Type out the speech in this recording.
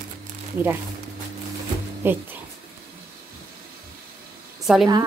Mirad, este. Sale.